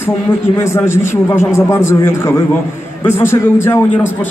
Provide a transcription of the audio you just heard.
I my znaleźliśmy, uważam, za bardzo wyjątkowy, bo bez waszego udziału nie rozpoczniemy.